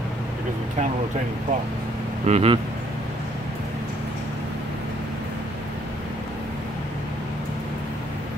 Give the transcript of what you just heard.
Because of the counter-rotating prop. Mm-hmm.